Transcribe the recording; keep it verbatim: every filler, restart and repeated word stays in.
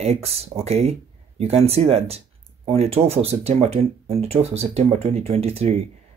X, okay, you can see that on the twelfth of September, on the twelfth of September twenty twenty-three,